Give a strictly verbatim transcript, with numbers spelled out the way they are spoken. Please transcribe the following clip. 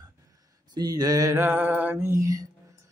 Fidèle ami.